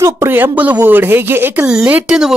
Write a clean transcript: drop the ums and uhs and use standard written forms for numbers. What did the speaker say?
जो preamble word है ये एक लेटिन।